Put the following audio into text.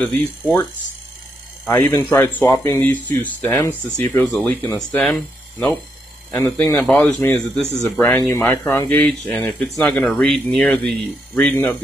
These ports, I even tried swapping these two stems to see if it was a leak in the stem. Nope. And the thing that bothers me is that this is a brand new micron gauge, and if it's not going to read near the reading of